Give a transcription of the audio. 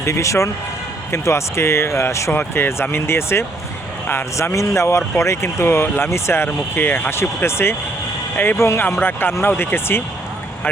Division কিন্তু আজকে সোহাগকে জামিন দিয়েছে। আর জামিন দেওয়ার পরে কিন্তু লামিসার মুখে হাসি ফুটেছে এবং আমরা কান্নাও দেখেছি। আর